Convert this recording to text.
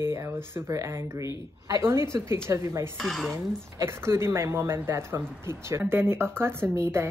I was super angry. I only took pictures with my siblings, excluding my mom and dad from the picture. And then it occurred to me that I